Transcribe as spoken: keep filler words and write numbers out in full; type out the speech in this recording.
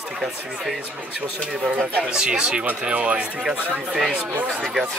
Sti cazzi di Facebook, si possono dire parolacce? Sì, sì, quante ne vuoi. Sti cazzi di Facebook, sti cazzi.